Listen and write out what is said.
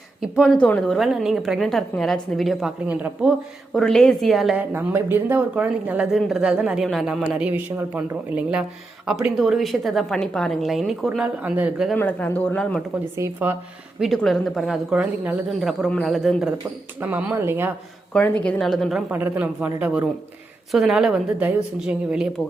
இப்போ வந்து தோணுது, ஒருவேளை நீங்கள் ப்ரெக்னெண்ட்டாக இருக்கீங்க, யாராச்சும் இந்த வீடியோ பார்க்குறீங்கன்றப்போ ஒரு லேசியால் நம்ம இப்படி இருந்தால் ஒரு குழந்தைக்கு நல்லதுன்றதால தான் நம்ம நிறைய விஷயங்கள் பண்ணுறோம் இல்லைங்களா? அப்படி இந்த ஒரு விஷயத்தை தான் பண்ணி பாருங்களேன். இன்றைக்கி ஒரு நாள் அந்த கிரகணம் நடக்கிற அந்த ஒரு நாள் மட்டும் கொஞ்சம் சேஃபாக வீட்டுக்குள்ளே இருந்து பாருங்கள். அது குழந்தைக்கு நல்லதுன்றப்போ ரொம்ப நல்லதுன்றப்போ நம்ம அம்மா இல்லையா, குழந்தைக்கு எது நல்லதுன்றோம் பண்ணுறது நம்ம வாண்டடாக வரும். ஸோ அதனால் வந்து தயவு செஞ்சு எங்கேயும் வெளியே போக.